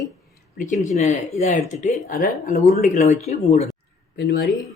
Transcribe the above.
இப்படி சின்ன சின்ன இதாக எடுத்துகிட்டு அதை அந்த உருண்டைக்குள்ளே வச்சு மூடணும். இந்த மாதிரி.